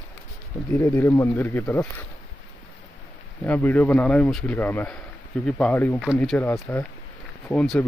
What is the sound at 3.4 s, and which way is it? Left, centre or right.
Speech, centre.